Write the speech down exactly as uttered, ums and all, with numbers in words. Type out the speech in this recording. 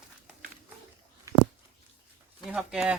นี่ครับแก